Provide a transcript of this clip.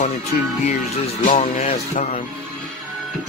22 years is long ass time.